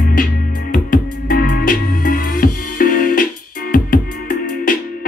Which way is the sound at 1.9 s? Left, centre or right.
Left.